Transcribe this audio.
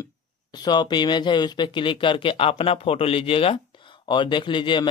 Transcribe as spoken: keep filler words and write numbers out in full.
Shop image है उस पर क्लिक करके अपना फोटो लीजिएगा। और देख लीजिए।